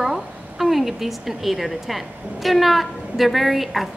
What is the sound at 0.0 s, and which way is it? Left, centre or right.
A woman's voice, centre.